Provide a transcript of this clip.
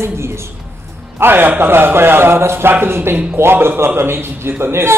Enguias. Ah, é, por causa das já que não tem cobra propriamente dita nesse.